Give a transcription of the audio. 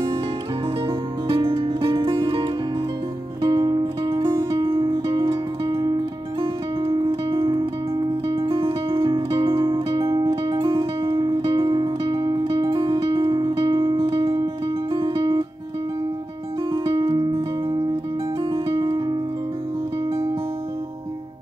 (no speech)